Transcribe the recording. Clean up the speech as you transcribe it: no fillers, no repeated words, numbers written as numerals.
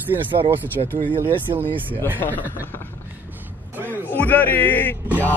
Stine stvar osjećaja, tu ili jesi ili nisi. Udari!